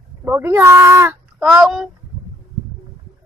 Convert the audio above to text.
Bỏ kính à? Không.